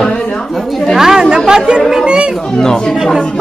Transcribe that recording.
Ah, n'a pas terminé? Non.